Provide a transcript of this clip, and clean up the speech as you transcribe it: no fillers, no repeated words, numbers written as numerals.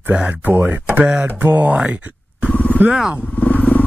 Bad boy, bad boy. Now,